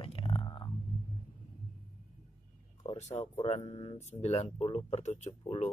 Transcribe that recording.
Corsa ukuran 90/70.